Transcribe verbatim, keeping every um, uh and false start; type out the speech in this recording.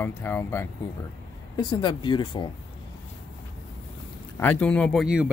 Downtown Vancouver. Isn't that beautiful? I don't know about you, but